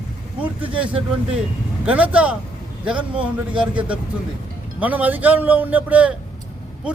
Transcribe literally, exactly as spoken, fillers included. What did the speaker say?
పూర్తి చేసినటువంటి ఘనత జగన్మోహన్ రెడ్డి గారికి దక్కుతుంది. మనం అధికారంలో ఉన్నప్పుడే.